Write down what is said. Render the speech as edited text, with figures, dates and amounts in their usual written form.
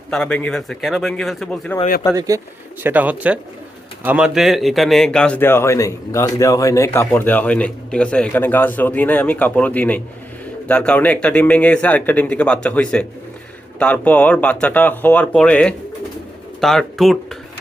তারা ভেঙে ফেলছে। কেন ভেঙে ফেলছে বলছিলাম আমি আপনাদেরকে, সেটা হচ্ছে আমাদের এখানে গাছ দেওয়া হয় নাই, গাছ দেওয়া হয় নাই, কাপড় দেওয়া হয় নাই, ঠিক আছে। এখানে গাছও দিই নাই আমি, কাপড়ও দিই নাই, যার কারণে একটা ডিম ভেঙে গেছে, আরেকটা ডিম থেকে বাচ্চা হয়েছে। তারপর বাচ্চাটা হওয়ার পরে তার ঠোঁট